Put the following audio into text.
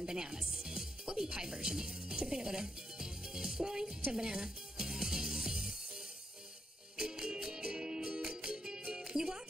Bananas. Whoopie pie version. To peanut butter. Boing. To banana. You walk